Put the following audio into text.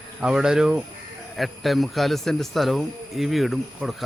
അവിടെ ഒരു 8.75 സെൻറ്റ് സ്ഥലവും ഈ വീടും കൊടുക്കാം.